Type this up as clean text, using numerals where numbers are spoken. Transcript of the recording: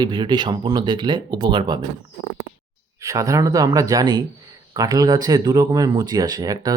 ভিডিওটি সম্পূর্ণ দেখলে উপকার পাবেন। সাধারণত আমরা জানি কাঁঠাল গাছে দু রকমের মুচি আসে, একটা।